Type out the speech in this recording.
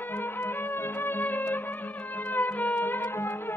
(no speech)